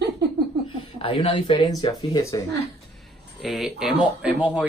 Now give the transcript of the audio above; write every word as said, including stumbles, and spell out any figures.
Hay una diferencia, fíjese. Eh, hemos, hemos oído.